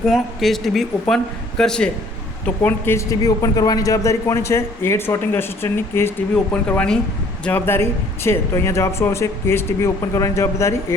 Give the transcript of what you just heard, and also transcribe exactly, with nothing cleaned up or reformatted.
કોણ case TB open કરશે? તો કોણ case TB open કરવાની જવાબદારી કોની છે? હેડ સોર્ટિંગ અસિસ્ટન્ટની case TB open કરવાની જવાબદારી છે. તો અહીંયા જવાબ શું આવશે? Case TB open કરવાની જવાબદારી.